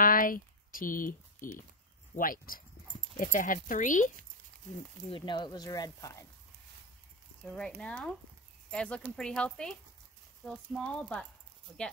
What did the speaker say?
White. If it had three, you would know it was a red pine. So right now, this guy's looking pretty healthy. Still small, but we'll get